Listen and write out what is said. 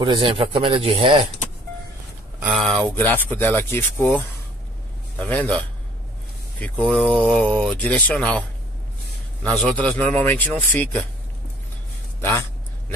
Por exemplo, a câmera de ré, o gráfico dela aqui ficou, tá vendo, ó? Ficou direcional. Nas outras normalmente não fica, tá?